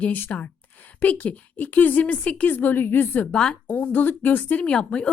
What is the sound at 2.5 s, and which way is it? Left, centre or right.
Speech, left.